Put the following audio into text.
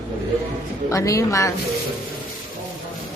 วันนี้มา